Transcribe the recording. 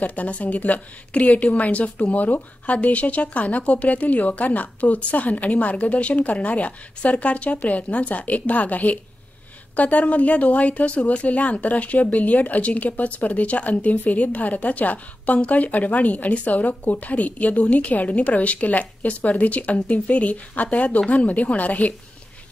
करताना सांगितलं. Creative minds of tomorrow हा देशाच्या कानाकोपऱ्यातील युवकांना प्रोत्साहन आणि मार्गदर्शन करणाऱ्या सरकारच्या प्रयत्नांचा एक भाग आहे. कतारमधल्या दोहा इथं सुरू असलेल्या आंतरराष्ट्रीय बिलियर्ड अजिंक्यपद स्पर्धेच्या अंतिम फेरीत भारताच्या पंकज अडवाणी आणि सौरभ कोठारी या दोन्ही खेळाडूंनी प्रवेश केलाय. या स्पर्धेची अंतिम फेरी आता या दोघांमध्ये होणार आहे.